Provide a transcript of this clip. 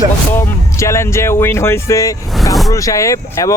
প্রথম চ্যালেঞ্জে উইন হয়েছে কামরুল সাহেব এবং।